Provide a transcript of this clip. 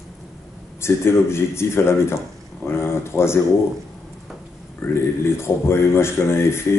C'était l'objectif à la mi-temps. On a 3-0. Les trois premiers matchs qu'on avait fait,